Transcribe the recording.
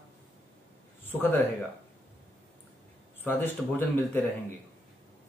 सुखद रहेगा, स्वादिष्ट भोजन मिलते रहेंगे।